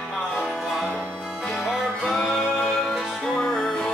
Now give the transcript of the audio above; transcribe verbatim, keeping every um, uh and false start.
My flight far above the swirl.